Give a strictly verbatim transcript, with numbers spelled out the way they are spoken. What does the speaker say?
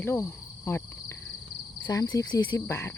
โลฮอดสามสิบสี่สิบบาท